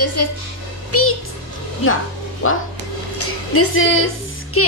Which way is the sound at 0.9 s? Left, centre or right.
Left.